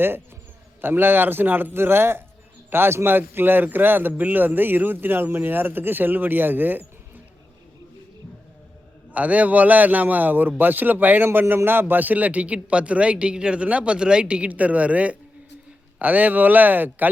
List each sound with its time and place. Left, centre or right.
0.8 s a man's voice: right
9.1 s a man's voice: right